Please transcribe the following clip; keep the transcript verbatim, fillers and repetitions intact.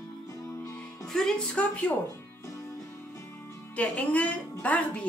Für den Skorpion der Engel Barbiel.